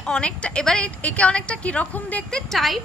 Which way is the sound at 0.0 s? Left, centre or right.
Centre.